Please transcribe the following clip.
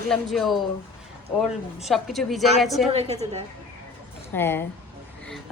দেখলাম যে ওর সব কিছু ভিজে গেছে। রেখেছে দেখ। হ্যাঁ।